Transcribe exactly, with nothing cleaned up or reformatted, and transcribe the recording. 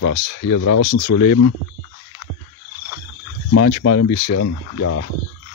Was, hier draußen zu leben. Manchmal ein bisschen, ja.